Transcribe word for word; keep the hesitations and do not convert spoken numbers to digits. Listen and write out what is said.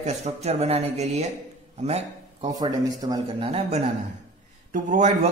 का स्ट्रक्चर बनाने के लिए हमें कॉफर डैम इस्तेमाल करना है, बनाना है। To provide.